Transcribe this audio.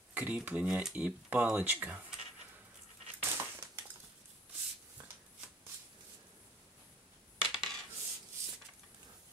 Кріплення і паличка.